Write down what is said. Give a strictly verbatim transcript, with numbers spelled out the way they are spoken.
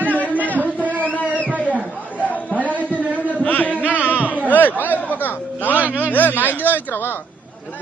பொதுச்செயலாளர் எடப்பாடியார். கழகத்தின் நிரந்தர பொதுச்செயலாளர். ஏய், வா இந்த பக்கம். நான் ஏய், நான் இங்க தான் நிக்கிறேன், வா.